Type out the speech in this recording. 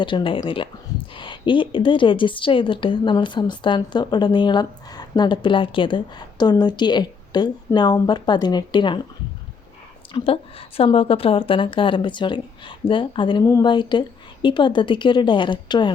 ചെയ്തിട്ടുണ്ടായിരുന്നില്ല. ഇത് രജിസ്റ്റർ ചെയ്തിട്ട് നമ്മുടെ സംസ്ഥാനത്ത് ഉടനീളം നടപ്പിലാക്കിയത് 98 നവംബർ 18-നാണ്. അപ്പോൾ സംഭവമൊക്കെ പ്രവർത്തനമൊക്കെ ആരംഭിച്ചു തുടങ്ങി. ഇത് അതിന് മുമ്പായിട്ട് ഈ പദ്ധതിക്കൊരു ഡയറക്ടർ വേണം.